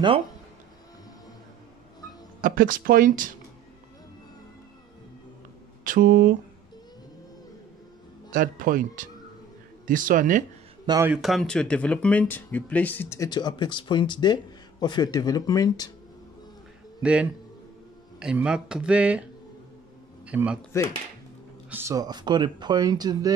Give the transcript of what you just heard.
Now, apex point to that point, this one, eh? Now you come to your development, you place it at your apex point there of your development. Then I mark there, I mark there. So I've got a point there.